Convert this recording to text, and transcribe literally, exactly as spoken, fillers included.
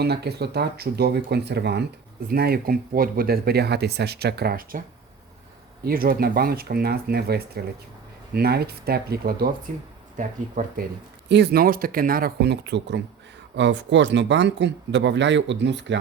Лимонна кислота – чудовий консервант. З нею компот буде зберігатися ще краще. І жодна баночка в нас не вистрілить. Навіть в теплій кладовці, в теплій квартирі. І знову ж таки на рахунок цукру. В кожну банку додаю одну склянку.